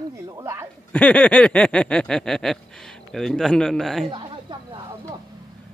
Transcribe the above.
Thì lỗ lãi. Tính toán lỗ lãi. Lãi 200 là ấm rồi.